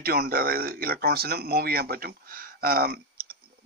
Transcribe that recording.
ഉണ്ട്, അതായത് ഇലക്ട്രോൺസിന് മൂവ് ചെയ്യാൻ പറ്റും.